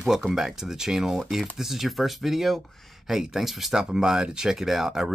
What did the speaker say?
Welcome back to the channel. If this is your first video, hey, thanks for stopping by to check it out. I